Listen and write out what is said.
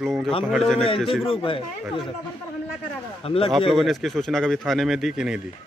लोगों के ऊपर हम लोग एंटी ग्रुप है। हमला। आप लोगों ने इसकी सूचना कभी थाने में दी कि नहीं दी?